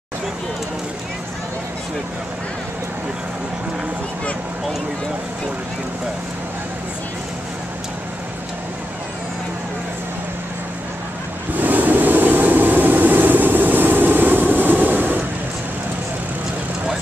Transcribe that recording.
Think what we're going to said, if we sure lose this cut all the way down and quarter turn back.